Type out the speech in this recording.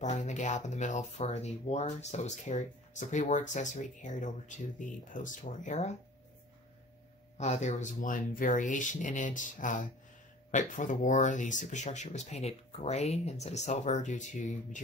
Barring the gap in the middle for the war, so it was carried. So pre-war accessory carried over to the post-war era. There was one variation in it. Right before the war, the superstructure was painted gray instead of silver due to material.